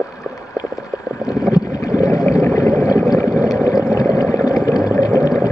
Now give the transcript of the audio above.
(no speech)